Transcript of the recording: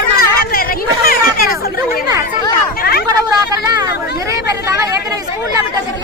இது உண்மை, சரியா? உங்களோட ஊராக்கள்லாம் நிறைய பேர் இருக்காங்க. ஏற்கனவே ஸ்கூல்ல விட்டதுக்கு.